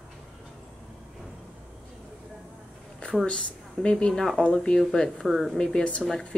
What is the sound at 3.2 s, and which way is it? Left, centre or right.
Speech, left.